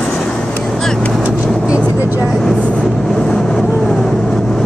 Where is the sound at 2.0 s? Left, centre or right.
Right.